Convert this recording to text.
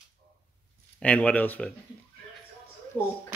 And what else, babe? Pork.